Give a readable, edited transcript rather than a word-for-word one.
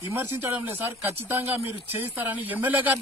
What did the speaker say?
విమర్శించడం లేదు సార్. ఖచ్చితంగా మీరు చేయిస్తారని ఎమ్మెల్యే గారు.